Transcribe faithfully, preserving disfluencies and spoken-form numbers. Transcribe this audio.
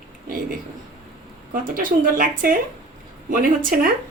এই দেখুন কতটা সুন্দর লাগছে, মনে হচ্ছে না।